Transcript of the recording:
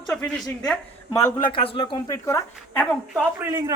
Finishing দিয়ে মালগুলা কাজগুলো কমপ্লিট করা এবং টপ রিলিং।